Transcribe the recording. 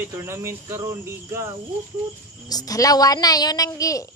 Tournament karon liga. Woot woot. Basta lawa na yun ang gi.